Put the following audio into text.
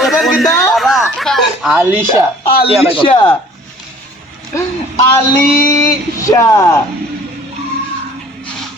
কিতা? আলিশা। আলিশা, আলিশা।